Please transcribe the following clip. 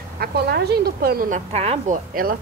A colagem do pano na tábua, ela